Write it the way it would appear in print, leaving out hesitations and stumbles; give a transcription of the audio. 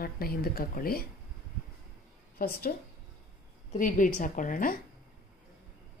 ನಾಟ್ನ ಹಿಂದಕ್ಕೆ ಹಾಕ್ಕೊಳ್ಳಿ. First 3 beads ಹಾಕ್ಕೊಳ್ಳೋಣ.